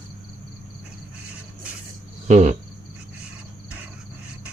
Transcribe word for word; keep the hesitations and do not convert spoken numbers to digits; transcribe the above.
Hmm.